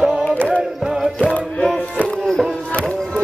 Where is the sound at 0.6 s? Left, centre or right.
Centre.